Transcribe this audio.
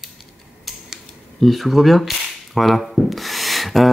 Il s'ouvre bien. Voilà.